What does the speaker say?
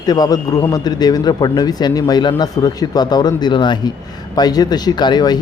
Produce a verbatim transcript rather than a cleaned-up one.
बाबत गृहमंत्री देवेंद्र फडणवीस यांनी महिलांना सुरक्षित वातावरण दिलं नाही, पाहिजे तशी कार्यवाही.